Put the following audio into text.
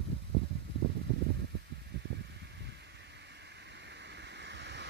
(no speech)